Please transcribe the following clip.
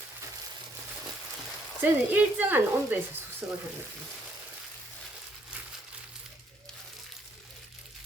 저는 일정한 온도에서 숙성을 하는 겁니다.